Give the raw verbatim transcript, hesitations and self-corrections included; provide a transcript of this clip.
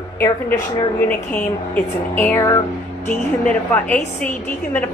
Air conditioner unit came. It's an air dehumidifier, A C dehumidifier.